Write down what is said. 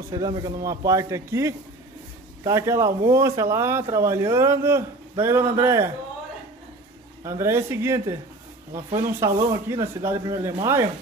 Cerâmica numa parte aqui. Tá aquela moça lá trabalhando. Daí, dona Andréia? A Andréia é o seguinte, ela foi num salão aqui na cidade de 1º de Maio.